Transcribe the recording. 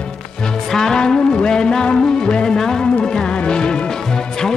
사랑은 외나무 외나무 다리.